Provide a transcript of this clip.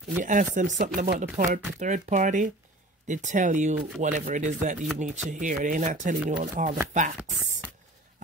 When you ask them something about the third party, they tell you whatever it is that you need to hear. They're not telling you all the facts.